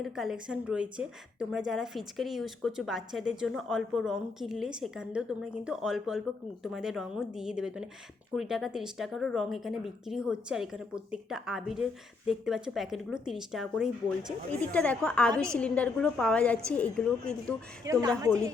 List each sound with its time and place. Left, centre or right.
0.0 s a woman's voice: centre
17.8 s a woman's voice: centre